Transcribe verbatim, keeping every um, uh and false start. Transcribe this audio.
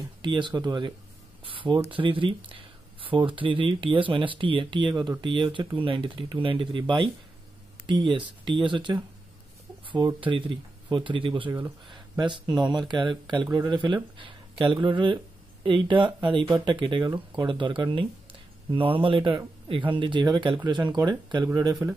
T S কত আছে? Four three three four three three T S minus T A. T A কত? টি এ হচ্ছে two ninety three, two ninety three by T S. T S হচ্ছে four three three, four three three বসে গেল। ব্যাস, normal ক্যালকুলেটারে ফেলে, ক্যালকুলেটারে এইটা আর এই পার্টটা কেটে গেল, করার দরকার নেই। নর্মাল এটা এখান দিয়ে যেভাবে ক্যালকুলেশন করে ক্যালকুলেটারে ফেলে।